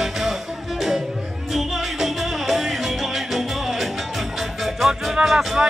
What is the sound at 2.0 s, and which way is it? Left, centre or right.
Music, centre.